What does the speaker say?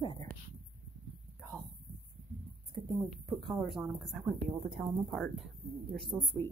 Rather. Oh, it's a good thing we put collars on them because I wouldn't be able to tell them apart. They're so sweet.